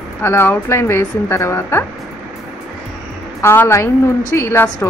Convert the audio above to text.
అలా అవుట్లైన్ వేసిన తర్వాత ఆ లైన్ నుంచి ఇలా స్ట్రోక్.